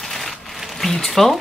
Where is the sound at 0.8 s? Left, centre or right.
Centre.